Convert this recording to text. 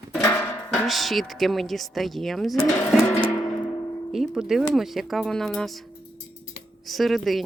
Решітки ми дістаємо звідти і подивимось, яка вона в нас всередині.